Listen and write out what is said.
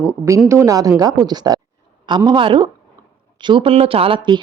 బిందునాథంగా పూజిస్తారు. అమ్మవారు చూపుల్లో చాలా.